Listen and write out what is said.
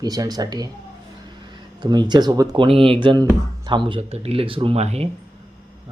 पेशंटसाठी आहे. तर मग हिच्यासोबत कोणी एकजण थांबू शकतं. डिलक्स रूम आहे.